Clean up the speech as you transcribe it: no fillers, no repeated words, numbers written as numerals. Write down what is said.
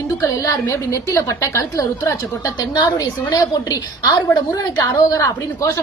இந்துக்கள் எல்லாருமே அப்படி நெத்தியில பட்ட கழுத்துல ருத்ராட்ச கொட்ட தென்னாடுடைய சிவனே போற்றி ஆறுபடை முருகனுக்கு அரோகரா அப்படின்னு கோஷம்.